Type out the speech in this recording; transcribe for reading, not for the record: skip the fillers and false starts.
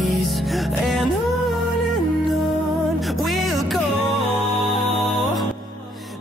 And on and on we'll go.